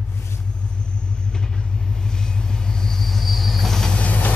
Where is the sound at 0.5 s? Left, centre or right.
Centre.